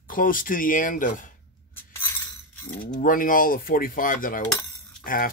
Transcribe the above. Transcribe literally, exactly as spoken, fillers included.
Close to the end of running all the forty-five that I have.